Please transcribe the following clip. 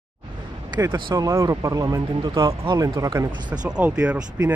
Okei, tässä ollaan europarlamentin hallintorakennuksessa. Tässä on Altiero Spinelli.